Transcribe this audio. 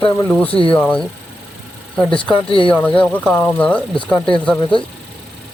Time lose ചെയ്യുകയാണെങ്കിൽ, disconnect ചെയ്യുകയാണെങ്കിൽ നമുക്ക് കാണാവുന്നതാണ്. ഡിസ്കണക്ട് ചെയ്യുന്ന സമയത്ത്.